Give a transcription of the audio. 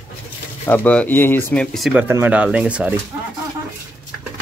अब ये इसमें इसी बर्तन में डाल देंगे सारी।